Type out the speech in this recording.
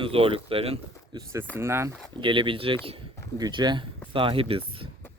Zorlukların üstesinden gelebilecek güce sahibiz.